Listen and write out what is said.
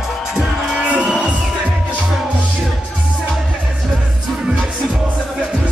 C'est bon, que je fais mon shit. Si ça t'intéresse, tu veux c'est bon, ça fait plus.